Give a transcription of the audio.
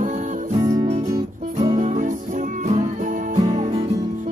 For the rest of my life.